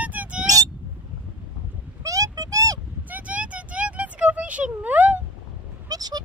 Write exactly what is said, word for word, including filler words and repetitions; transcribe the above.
Let's go fishing na.